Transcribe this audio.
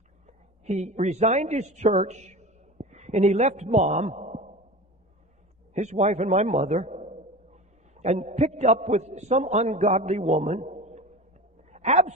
He resigned his church and he left Mom, his wife and my mother, and picked up with some ungodly woman.